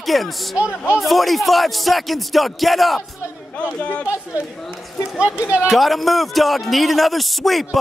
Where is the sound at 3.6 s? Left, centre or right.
Centre.